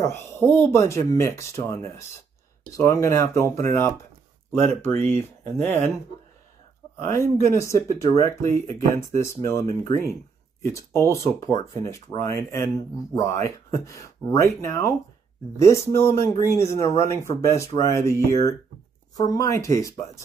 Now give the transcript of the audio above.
A whole bunch of mixed on this. So I'm going to have to open it up, let it breathe, and then I'm going to sip it directly against this Milliman Green. It's also port finished rye and rye. Right now, this Milliman Green is in the running for best rye of the year for my taste buds.